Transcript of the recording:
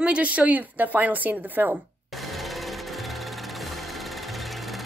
Let me just show you the final scene of the film.